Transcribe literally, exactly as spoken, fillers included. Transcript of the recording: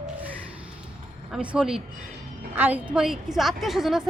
আমি সলিড। আর তোমার এই কিছু আত্মীয় স্বজন আছে?